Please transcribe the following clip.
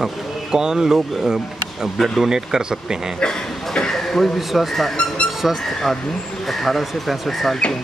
कौन लोग blood donate कर सकते हैं? कोई भी स्वस्थ आदमी 18 से 65 साल की।